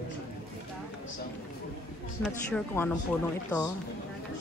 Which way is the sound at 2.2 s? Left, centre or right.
Centre.